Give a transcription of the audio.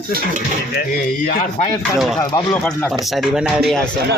એ આ ફાયર બાબલો કાઢ નાખે. પ્રસાદી બનાવી રહ્યા છે.